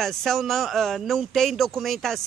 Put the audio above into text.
Não tem documentação.